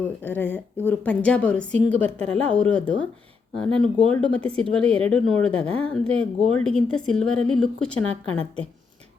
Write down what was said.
ಇವರು ಪಂಜಾಬ್ ಅವರು ಸಿಂಗ್ ಬರ್ತಾರಲ್ಲ ಅವರು. ಅದು ನಾನು ಗೋಲ್ಡು ಮತ್ತು ಸಿಲ್ವರ್ ಎರಡೂ ನೋಡಿದಾಗ, ಅಂದರೆ ಗೋಲ್ಡ್ಗಿಂತ ಸಿಲ್ವರಲ್ಲಿ ಲುಕ್ಕು ಚೆನ್ನಾಗಿ ಕಾಣುತ್ತೆ.